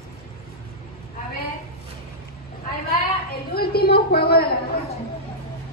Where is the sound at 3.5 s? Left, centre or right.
Left.